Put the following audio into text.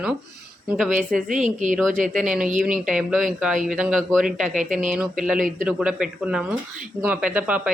ఇంకా వేసేసి ఇంక ఈ రోజు అయితే నేను ఈవినింగ్ టైంలో ఇంకా ఈ విధంగా గోరింటాకు అయితే నేను పిల్లలు ఇద్దరు కూడా పెట్టుకున్నాము. ఇంకా మా పెద్ద పాప.